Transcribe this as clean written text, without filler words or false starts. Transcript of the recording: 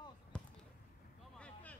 Toma.